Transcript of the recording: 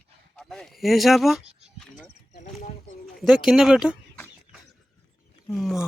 ఏ చేప? ఇదే కింద పెట్టు.